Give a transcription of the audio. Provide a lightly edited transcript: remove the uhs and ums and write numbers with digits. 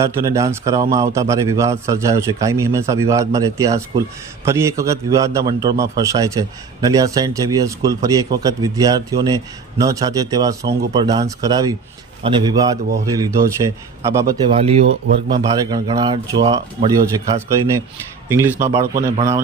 વિદ્યાર્થીઓને ડાન્સ કરાવવામાં આવતા ભારે વિવાદ સર્જાયો છે. કાયમી હંમેશા વિવાદમાં રહેતી આ સ્કૂલ ફરી એક વખત વિવાદના વંટોળમાં ફસાય છે. નલિયા Saint Xavier school ફરી એક વખત વિદ્યાર્થીઓને ન છાજે તેવા સોંગ ઉપર ડાન્સ કરાવી અને વિવાદ વહોરી લીધો છે. આ બાબતે વાલીઓ વર્ગમાં ભારે ગણગણાટ જોવા મળ્યો છે. ખાસ કરીને ઇંગ્લિશમાં બાળકોને ભણાવવાની.